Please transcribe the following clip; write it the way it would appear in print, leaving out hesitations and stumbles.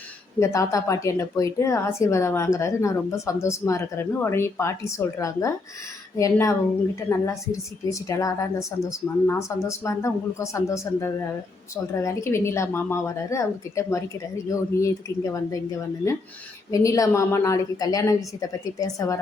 எங்கள் தாத்தா பாட்டியாண்ட போயிட்டு ஆசீர்வாதம் வாங்குறாரு. நான் ரொம்ப சந்தோஷமாக இருக்கிறேன்னு. உடனே பாட்டி சொல்கிறாங்க, என்ன அவ உங்ககிட்ட நல்லா சிரித்து பேசிட்டாளா, அதான் இந்த சந்தோஷமா, நான் சந்தோஷமாக இருந்தால் உங்களுக்கும் சந்தோஷன்றத சொல்கிற வேலைக்கு வெண்ணிலா மாமா வராரு. அவங்கக்கிட்ட மறிக்கிறாரு, யோ நீ எதுக்கு இங்கே வந்த இங்கே வந்தேன்னு. வெண்ணிலா மாமா நாளைக்கு கல்யாண விஷயத்தை பற்றி பேச வர.